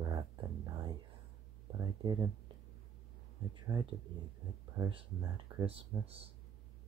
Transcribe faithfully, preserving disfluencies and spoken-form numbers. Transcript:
Grab the knife, but I didn't. I tried to be a good person that Christmas.